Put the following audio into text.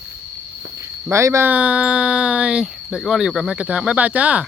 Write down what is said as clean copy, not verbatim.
บายบายเด็กอ้วนอยู่กับแม่กระช้างบายบายจ้า